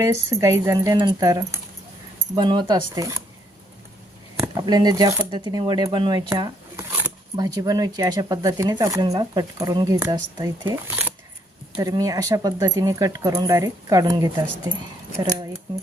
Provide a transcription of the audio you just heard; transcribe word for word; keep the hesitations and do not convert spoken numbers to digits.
वेळेस गाई जाणल्यानंतर बनवत असते. आपल्याला ज्या पद्धतीने वड्या बनवायच्या, भाजी बनवायची, अशा पद्धतीनेच आपल्याला कट करून घ्यायचं असतं इथे. तर मी अशा पद्धतीने कट करून डायरेक्ट काढून घेत असते. तर एक मी.